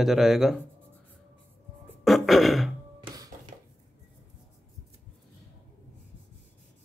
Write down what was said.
नजर आएगा।